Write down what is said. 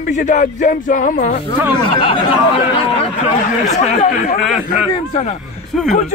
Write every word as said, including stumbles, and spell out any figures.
Bir şey daha diyeceğim sana ama. Tamam. Onu da söyleyeyim sana.